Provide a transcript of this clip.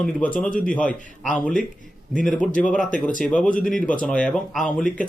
নির্বাচনও যদি হয়, আওয়ামী লীগ দিনের ভোট যেভাবে রাতে করেছে এভাবেও যদি নির্বাচন হয় এবং আওয়ামী লীগকে